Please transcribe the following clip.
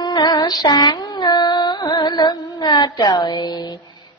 Sáng lưng trời.